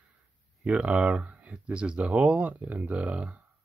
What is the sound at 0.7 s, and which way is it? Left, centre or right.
Speech, right.